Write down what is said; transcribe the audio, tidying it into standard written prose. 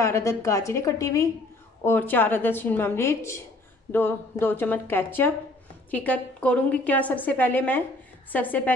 4 अदद गाजरें कटी हुई और 4 अदद शिमला मिर्च, दो चम्मच केचप। ठीक है, करूँगी क्या सबसे पहले मैं? सबसे पहले।